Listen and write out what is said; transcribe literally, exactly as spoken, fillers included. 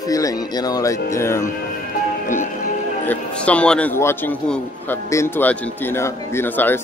Feeling, you know, like um, and if someone is watching who have been to Argentina, Buenos Aires.